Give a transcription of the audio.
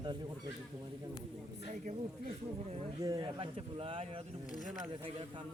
বাচ্চা ফুলা এরা যদি বুঝে না যে সাইকেল টান।